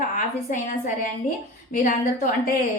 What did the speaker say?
Office అయినా సరే అండి, మీరు అందరితో అంటే.